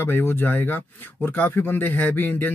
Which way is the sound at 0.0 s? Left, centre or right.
Left.